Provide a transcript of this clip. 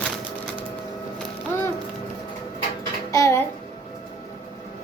Evet.